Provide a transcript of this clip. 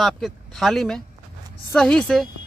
आपके थाली में सही से।